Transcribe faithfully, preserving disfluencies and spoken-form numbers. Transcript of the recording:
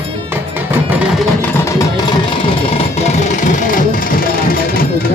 तर या ठिकाणी मी भाईंना विनंती करतो की आपण श्रीफळ वाढून या मैदानाचं उद्घाटन.